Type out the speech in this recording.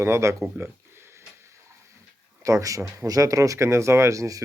Треба купляти. Так що, вже трошки незалежність.